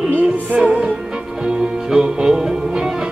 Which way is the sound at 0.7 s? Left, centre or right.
Right.